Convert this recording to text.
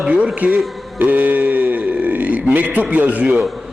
Diyor ki mektup yazıyor.